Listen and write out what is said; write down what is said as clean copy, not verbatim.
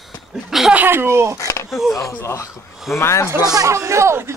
Cool. That was awkward. My mind's blown. I don't know.